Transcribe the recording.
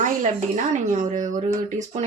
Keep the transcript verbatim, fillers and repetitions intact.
Oil அப்படின்னா நீங்கள் ஒரு ஒரு டீஸ்பூன்.